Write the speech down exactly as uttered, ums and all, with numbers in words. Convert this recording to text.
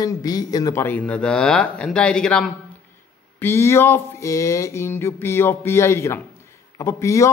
B എന്ന് പറയുന്നത് എന്തായിരിക്കണം? P of A into P of B ആയിരിക്കണം. അപ്പോൾ പി ഓഫ്